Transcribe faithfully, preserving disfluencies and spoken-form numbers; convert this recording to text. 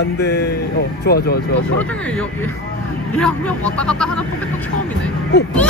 안 돼. 어, 좋아, 좋아, 좋아, 좋아. 하루 종일 여, 양면 왔다 갔다 하는 포켓도 처음이네. 오!